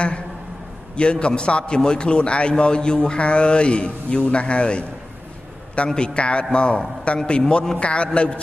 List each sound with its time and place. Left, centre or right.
0.9 s a man's voice: left
5.9 s a man's voice: left